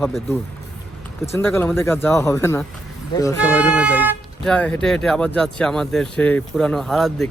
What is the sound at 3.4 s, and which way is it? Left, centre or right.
Speech, centre.